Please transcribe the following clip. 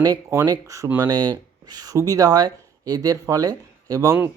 অনেক অনেক মানে সুবিধা হয় এদের ফলে এবং।